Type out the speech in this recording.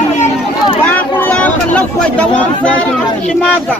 Baaquliyaalka laf way dabool saaran shimaaga.